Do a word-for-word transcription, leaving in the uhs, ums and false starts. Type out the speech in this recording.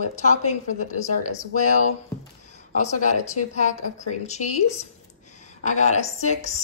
Whipped topping for the dessert as well. Also got a two pack of cream cheese. I got a six.